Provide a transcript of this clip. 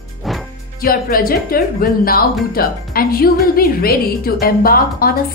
Your projector will now boot up and you will be ready to embark on a